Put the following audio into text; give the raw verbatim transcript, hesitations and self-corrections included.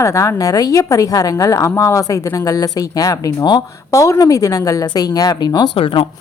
தான் நிறைய பரிகாரங்கள் அமாவாசை தினங்களில் செய்யுங்க அப்படின்னும் பௌர்ணமி தினங்களில் செய்யுங்க அப்படின்னும் சொல்கிறோம்.